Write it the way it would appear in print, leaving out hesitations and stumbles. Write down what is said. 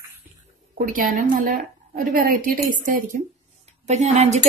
കുടിക്കാനും നല്ല ഒരു വെറൈറ്റി ടേസ്റ്റ് ആയിരിക്കും. അപ്പം ഞാൻ 5